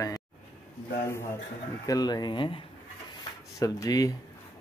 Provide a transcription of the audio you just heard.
दाल भात निकल रहे हैं, सब्जी।